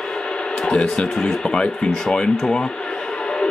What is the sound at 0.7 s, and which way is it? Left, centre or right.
Speech, centre.